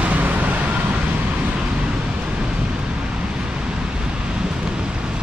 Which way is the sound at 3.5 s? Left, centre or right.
Right.